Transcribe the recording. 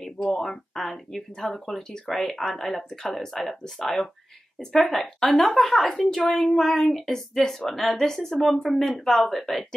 Warm, and you can tell the quality's great, and I love the colours, I love the style. It's perfect. Another hat I've been enjoying wearing is this one. Now this is the one from Mintvelvet, but it